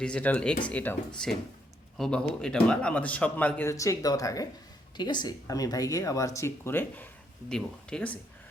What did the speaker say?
Digital x, এটাও same হুবাহু এটা মাল। আমাদের সব মাল কিন্তু চেক দেওয়া থাকে, ঠিক আছে। আমি ভাইকে আবার চেক করে দিব, ঠিক আছে।